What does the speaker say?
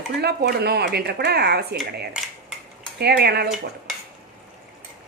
ஃபுல்லாக போடணும் அப்படின்ற கூட அவசியம் கிடையாது. தேவையான அளவு போட்டுக்கணும்.